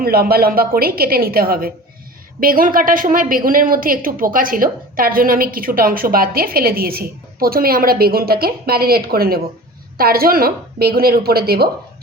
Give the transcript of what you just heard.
লম্বা লম্বা করেই কেটে নিতে হবে। বেগুন কাটার সময় বেগুনের মধ্যে একটু পোকা ছিল, তার জন্য আমি কিছুটা অংশ বাদ দিয়ে ফেলে দিয়েছি। প্রথমে আমরা বেগুনটাকে ম্যারিনেট করে নেব। তার জন্য বেগুনের উপরে দেব।